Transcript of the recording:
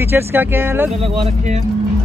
Features क्या क्या हैं अलग लगवा रखे हैं।